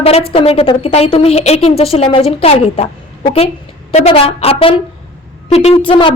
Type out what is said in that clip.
बऱ्याच कमेंट येतात की ताई, तुम्ही हे 1 इंच शिलाई मार्जिन का घेता? ओके, तर बघा, आपण फिटिंगचं माप.